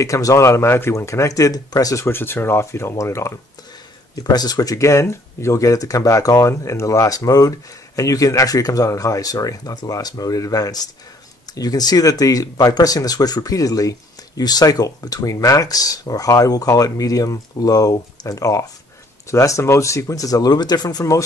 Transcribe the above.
It comes on automatically when connected. Press the switch to turn it off if you don't want it on. You press the switch again, you'll get it to come back on in the last mode, and you can actually, it comes on in high, sorry, not the last mode, advanced. You can see that by pressing the switch repeatedly, you cycle between max, or high, we'll call it, medium, low, and off. So that's the mode sequence. It's a little bit different from most